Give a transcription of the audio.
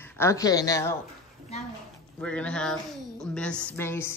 Okay, now we're gonna have Miss Macy.